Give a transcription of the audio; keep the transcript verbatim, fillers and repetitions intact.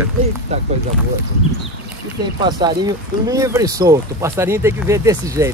Eita coisa boa. E tem passarinho livre e solto. O passarinho tem que ver desse jeito.